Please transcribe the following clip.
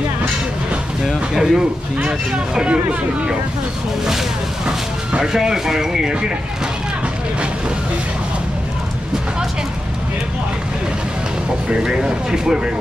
对啊，哎呦，钱啊钱。哎呦，来，下位朋友也进来。我白白啊，七八白。